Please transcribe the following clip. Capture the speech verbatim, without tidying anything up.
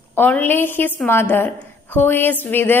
Only his mother, who is with.